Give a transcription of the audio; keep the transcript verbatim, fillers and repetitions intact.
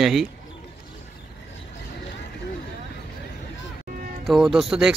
यही। तो दोस्तों देख।